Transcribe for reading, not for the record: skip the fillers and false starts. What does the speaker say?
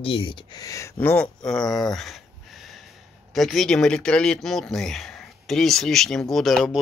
9. Но, как видим, электролит мутный. 3 с лишним года работы.